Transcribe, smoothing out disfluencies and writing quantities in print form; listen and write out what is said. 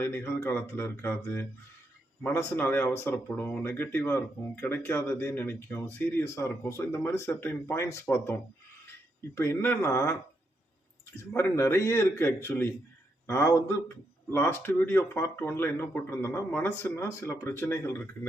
நிகழ்காலத்தில் இருக்காது, மனசுனாலே அவசரப்படும், நெகட்டிவாக இருக்கும், கிடைக்காததே நினைக்கும், சீரியஸாக இருக்கும். ஸோ இந்த மாதிரி சர்டைன் பாயிண்ட்ஸ் பார்த்தோம். இப்போ என்னன்னா, இது மாதிரி நிறைய இருக்குது. ஆக்சுவலி நான் வந்து last video part 1ல என்ன போட்டிருந்தேன்னா, மனசுனா சில பிரச்சனைகள் இருக்குன்னு.